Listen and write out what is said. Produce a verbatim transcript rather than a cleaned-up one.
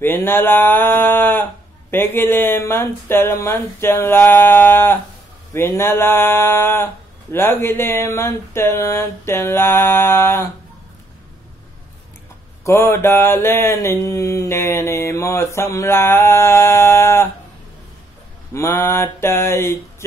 వినలా పెగిలే మంటలు మంచంలా, వినలా లగిలే మంటలు మంచంలా, కోడాలే నిన్నేనే మోసంలా మాట.